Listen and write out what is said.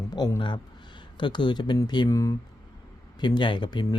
องค์นะครับ ก็คือจะเป็นพิมพ์ใหญ่กับพิมพ์